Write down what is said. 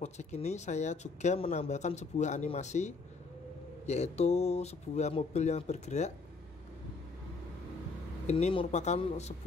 Project ini saya juga menambahkan sebuah animasi, yaitu sebuah mobil yang bergerak. Ini merupakan sebuah